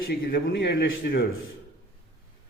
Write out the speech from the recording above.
Şekilde bunu yerleştiriyoruz.